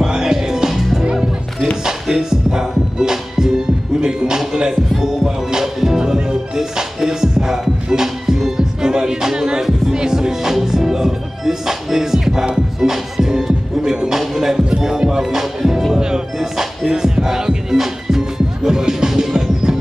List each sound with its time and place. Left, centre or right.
0.0 s music: centre
2.0 s music: centre